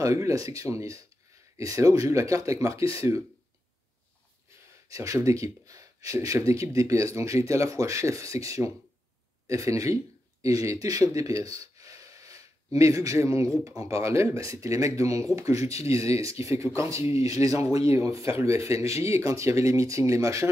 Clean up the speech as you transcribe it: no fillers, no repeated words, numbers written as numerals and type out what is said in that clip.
A eu la section de Nice. Et c'est là où j'ai eu la carte avec marqué CE. C'est un chef d'équipe. Chef d'équipe DPS. Donc j'ai été à la fois chef section FNJ et j'ai été chef DPS. Mais vu que j'avais mon groupe en parallèle, bah, c'était les mecs de mon groupe que j'utilisais. Ce qui fait que quand je les envoyais faire le FNJ et quand il y avait les meetings, les machins,